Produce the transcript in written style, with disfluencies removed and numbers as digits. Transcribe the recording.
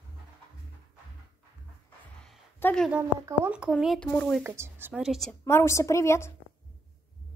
Также данная колонка умеет мурлыкать. Смотрите. Маруся, привет!